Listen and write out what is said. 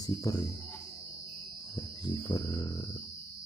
Receiver ya, receiver.